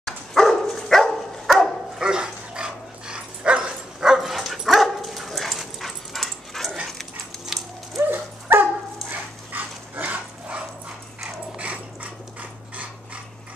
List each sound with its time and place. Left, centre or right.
0.0 s dog: centre
1.5 s dog: centre
4.0 s dog: centre
8.1 s dog: right
9.1 s dog: right
11.5 s mechanisms: right